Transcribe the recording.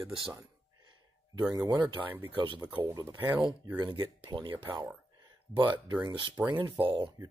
Of the sun. During the wintertime, because of the cold of the panel, you're going to get plenty of power. But during the spring and fall, you're